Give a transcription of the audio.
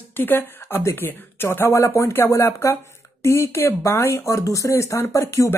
ठीक है, अब देखिए चौथा वाला पॉइंट क्या बोला आपका, टी के बाईं और दूसरे स्थान पर क्यू।